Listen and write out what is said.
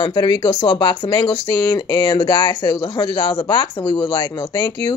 Federico saw a box of mangosteen, and the guy said it was $100 a box, and we were like, no, thank you.